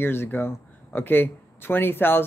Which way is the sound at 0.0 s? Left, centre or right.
Left.